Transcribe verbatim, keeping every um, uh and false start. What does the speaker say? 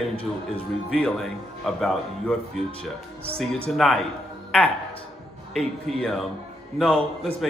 Angel is revealing about your future. See you tonight at eight P M No, let's make